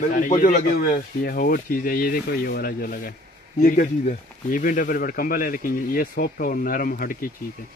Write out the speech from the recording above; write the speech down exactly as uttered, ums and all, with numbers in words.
ऊपर जो लगे हुए हैं ये और चीज है, ये देखो ये वाला जो लगा है, ये क्या चीज है? ये भी डबल बेड कंबल है, लेकिन ये सॉफ्ट और नरम हट की चीज है।